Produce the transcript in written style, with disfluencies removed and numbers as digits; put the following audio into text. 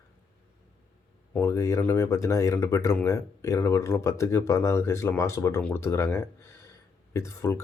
உங்களுக்கு இரண்டுமே பார்த்தீங்கன்னா இரண்டு பெட்ரூமுங்க. இரண்டு பெட்ரூம் 10க்கு 16 சைஸில் மாஸ்டர் பெட்ரூம் கொடுத்துக்குறாங்க. With full.